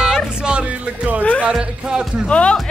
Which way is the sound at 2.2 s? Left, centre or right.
Centre.